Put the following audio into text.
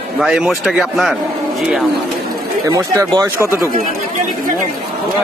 ভাই, এই মোষটা কি আপনার? জি, আমার। এই মোষটার বয়স কতটুকু?